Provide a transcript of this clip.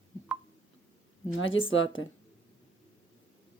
Надіслати.